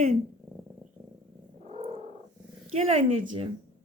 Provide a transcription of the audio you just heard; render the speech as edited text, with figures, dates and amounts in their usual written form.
Gel anneciğim.